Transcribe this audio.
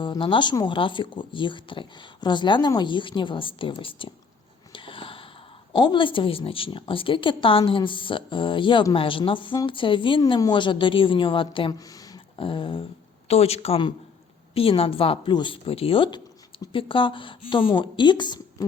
На нашому графіку їх три. Розглянемо їхні властивості. Область визначення. Оскільки тангенс є обмежена функція, він не може дорівнювати точкам π на 2 плюс період піка, тому х